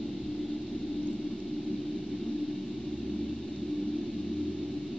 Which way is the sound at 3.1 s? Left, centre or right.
Centre.